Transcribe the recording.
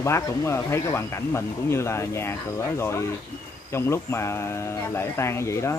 Bác cũng thấy cái hoàn cảnh mình cũng như là nhà cửa rồi trong lúc mà lễ tang như vậy đó.